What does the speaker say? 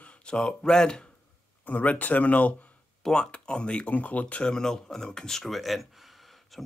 So red on the red terminal, black on the uncoloured terminal, and then we can screw it in. So I'm